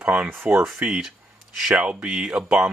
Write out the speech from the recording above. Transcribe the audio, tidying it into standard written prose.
Upon 4 feet shall be abominable.